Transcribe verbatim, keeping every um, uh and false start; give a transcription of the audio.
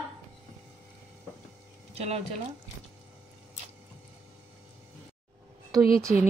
चलाओ चलाओ। तो ये चीनी।